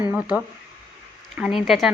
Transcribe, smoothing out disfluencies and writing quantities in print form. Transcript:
होतं. आणि त्याच्या.